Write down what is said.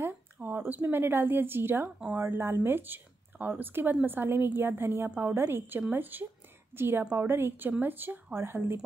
और उसमें मैंने डाल दिया जीरा और लाल मिर्च। और उसके बाद मसाले में गया धनिया पाउडर 1 चम्मच, जीरा पाउडर 1 चम्मच और हल्दी।